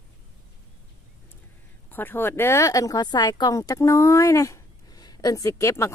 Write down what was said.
ขอโทษเด้อ เอิ้นขอส่ายกล้องจักหน้อยนะ เอิ้นสิเก็บหมาก